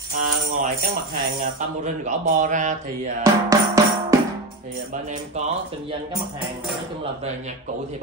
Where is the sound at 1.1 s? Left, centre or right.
Right.